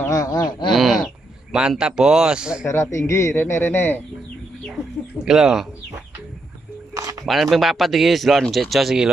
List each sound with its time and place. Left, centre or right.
0.1 s bird: left
0.7 s a sound: centre
1.5 s a man's voice: centre
2.6 s a man's voice: left
5.2 s a man's voice: centre
6.9 s a sound: right
7.2 s speech: centre